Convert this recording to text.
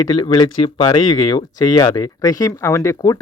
വീട്ടിൽ വിളിച്ച് പറയുകയോ ചെയ്യാതെ റഹീം അവന്റെ.